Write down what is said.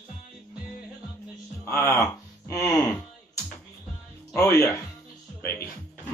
Oh yeah, baby.